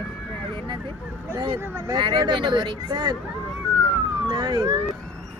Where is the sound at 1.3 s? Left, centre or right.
Right.